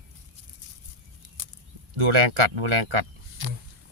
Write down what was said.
ดูแรงกัดดูแรงกัด